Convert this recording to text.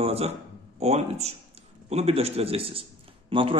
Olacaq 13. Bunu birləşdirəcəksiniz. Natural.